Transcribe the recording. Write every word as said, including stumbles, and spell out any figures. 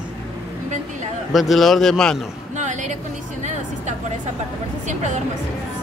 Un ventilador. Ventilador de mano. No, el aire acondicionado sí está por esa parte, por eso siempre duermo así.